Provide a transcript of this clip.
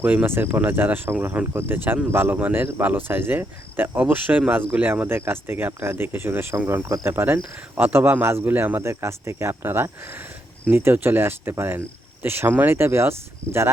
কই মাছের পোনা যারা সংগ্রহণ করতে চান ভালো মানের ভালো সাইজের, তা অবশ্যই মাছগুলি আমাদের কাছ থেকে আপনারা দেখে শুনে সংগ্রহণ করতে পারেন, অথবা মাছগুলি আমাদের কাছ থেকে আপনারা নিতেও চলে আসতে পারেন। তো সম্মানিত ভিউয়ার্স, যারা